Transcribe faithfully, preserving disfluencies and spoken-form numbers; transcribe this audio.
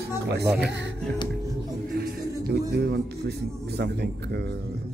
I love it. Do, do you want to listen something uh,